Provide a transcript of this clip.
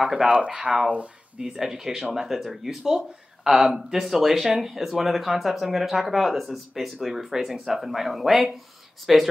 About how these educational methods are useful. Distillation is one of the concepts I'm going to talk about. This is basically rephrasing stuff in my own way. Spaced